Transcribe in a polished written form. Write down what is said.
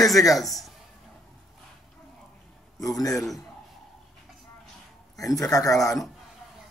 Ze gaz. Jovenel. Ay nou fè kaka la non.